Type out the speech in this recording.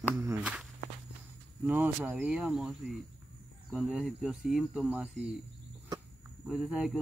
No sabíamos y cuando ella sintió síntomas y pues usted sabe que.